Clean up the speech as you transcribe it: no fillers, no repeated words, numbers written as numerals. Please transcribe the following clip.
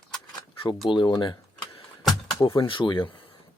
Щоб були вони по феншую.